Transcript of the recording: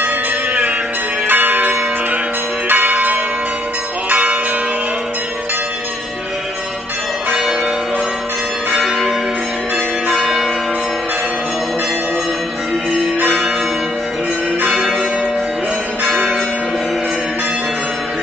(no speech)